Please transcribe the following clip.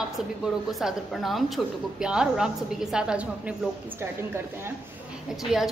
आप सभी बड़ों को सादर प्रणाम, छोटों को प्यार। और आप सभी के साथ आज हम अपने ब्लॉग की स्टार्टिंग करते हैं। एक्चुअली आज